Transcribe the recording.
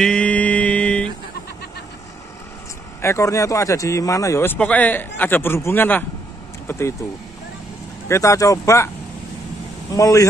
Di ekornya itu ada di mana ya? Wes pokoknya ada berhubungan lah seperti itu. Kita coba melihat.